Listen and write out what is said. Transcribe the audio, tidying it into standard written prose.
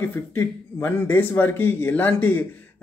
51 days వరకు ఎలాంటి